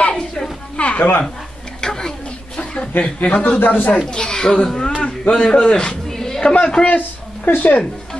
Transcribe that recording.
Come on. Here, here. Come to the other side. Go, go. Go there, go there. Come on, Chris. Christian.